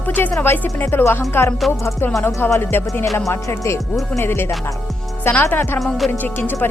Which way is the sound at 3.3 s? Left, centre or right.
Left.